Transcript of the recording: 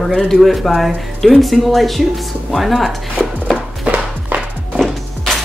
We're gonna do it by doing single light shoots. Why not?